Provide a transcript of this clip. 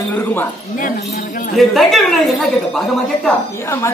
இருக்குமா? என் தங்கை என்ன கேட்ட பாகமா கேட்டா?